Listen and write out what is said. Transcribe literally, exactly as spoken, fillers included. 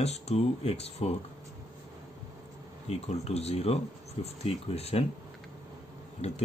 Two x four equal to zero, fifth equation. அடுத்து.